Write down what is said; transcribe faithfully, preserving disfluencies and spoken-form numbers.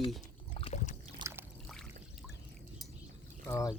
Ay.